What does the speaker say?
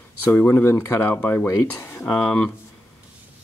So he wouldn't have been cut out by weight.